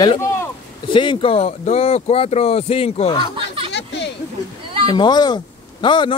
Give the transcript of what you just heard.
5, 2, 4, 5. Ni modo. No, no.